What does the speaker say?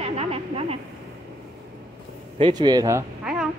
Nó nè, nó nè. Patriot hả? Phải không?